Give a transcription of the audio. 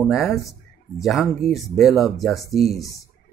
As Jahangir's Bell of Justice.